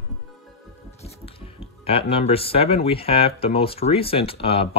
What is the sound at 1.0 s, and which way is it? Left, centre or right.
Speech, centre.